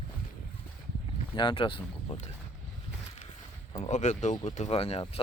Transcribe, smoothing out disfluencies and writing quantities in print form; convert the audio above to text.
Nie mam czasu na głupoty. Mam obiad do ugotowania, psa.